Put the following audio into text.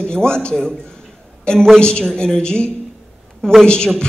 If you want to, and waste your energy, waste your